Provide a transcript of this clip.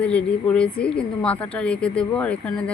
Ready করেছি, কিন্তু মাথাটা রেখে দেবো। আর এখানে।